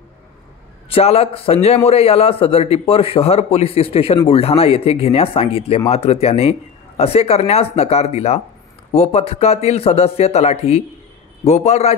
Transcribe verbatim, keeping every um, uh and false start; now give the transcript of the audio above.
चालक संजय मोरे याला सदर टिप्पर शहर पोलीस स्टेशन बुलढाणा येथे घेण्यास सांगितले, मात्र त्याने असे करण्यास नकार दिला व पथकातील सदस्य तलाठी गोपालराज.